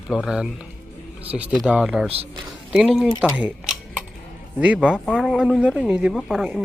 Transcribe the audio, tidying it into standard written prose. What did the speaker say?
Lauren, $60. Tingnan niyo yung tahi. 'Di ba? Parang ano na rin eh, 'di ba? Parang.